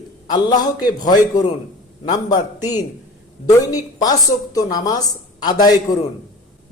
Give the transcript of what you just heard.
আল্লাহকে ভয় করুন। নাম্বার 3, দৈনিক 5 ওয়াক্ত নামাজ আদায় করুন।